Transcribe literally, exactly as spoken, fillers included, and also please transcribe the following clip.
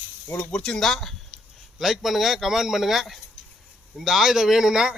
உங்களுக்கு பிடிச்சிருந்தா லைக் பண்ணுங்கள், கமெண்ட் பண்ணுங்கள். இந்த ஆயுதம் வேணும்னா.